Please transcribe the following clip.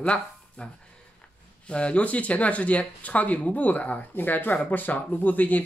了啊。尤其前段时间抄底卢布的啊，应该赚了不少。卢布最近。